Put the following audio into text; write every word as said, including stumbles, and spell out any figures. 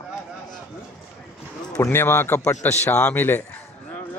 പുണ്യമാക്കപ്പെട്ട ഷാമിലെ.